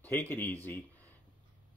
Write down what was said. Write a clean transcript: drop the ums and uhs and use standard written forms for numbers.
Take it easy.